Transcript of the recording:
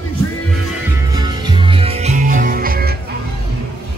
(no speech)